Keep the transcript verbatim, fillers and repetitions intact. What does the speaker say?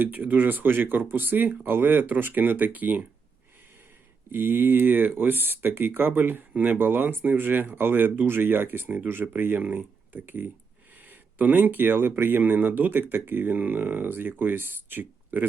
Дуже схожі корпуси, але трошки не такі. І ось такий кабель, небалансний вже, але дуже якісний, дуже приємний такий. Тоненький, але приємний на дотик, такий він з якоїсь чи.